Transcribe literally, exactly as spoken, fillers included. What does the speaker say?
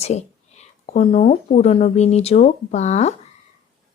কোনো পুরনো বিনিয়োগ বা।